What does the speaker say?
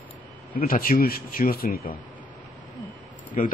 이건 다 지웠으니까.